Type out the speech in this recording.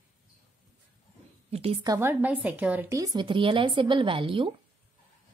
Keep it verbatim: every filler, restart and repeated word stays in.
It is covered by securities with realizable value.